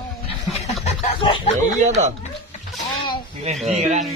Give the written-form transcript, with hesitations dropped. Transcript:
Ya iya toh.